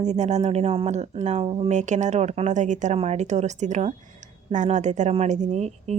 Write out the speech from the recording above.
ಇದನ್ನೆಲ್ಲ ನೋಡಿ ನಮ್ಮ ಅಮ್ಮ ನಾವು ಮೇಕೆನಾದರೂ ಹೊಡ್ಕೊಂಡೋದಾಗ ಈ ಥರ ಮಾಡಿ ತೋರಿಸ್ತಿದ್ರು. ನಾನು ಅದೇ ಥರ ಮಾಡಿದ್ದೀನಿ.